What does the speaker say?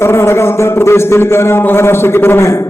കർണാടക, ആന്ധ്രാപ്രദേശ്, തെലങ്കാന, മഹാരാഷ്ട്രയ്ക്ക് പുറമെ.